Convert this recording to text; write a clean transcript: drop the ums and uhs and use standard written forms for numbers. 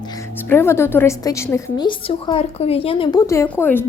З приводу туристичних місць у Харкові я не буду якоюсь.